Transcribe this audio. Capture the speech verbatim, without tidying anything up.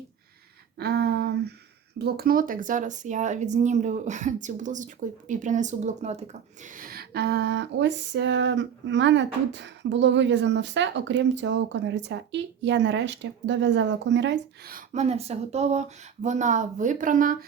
Е, блокнотик. Зараз я відзнімлю цю блузочку і принесу блокнотика. Е, ось в мене тут було вив'язано все, окрім цього комірця. І я нарешті дов'язала комірець. У мене все готово, вона випрана.